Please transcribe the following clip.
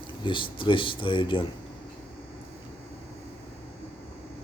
Distress tayo dyan.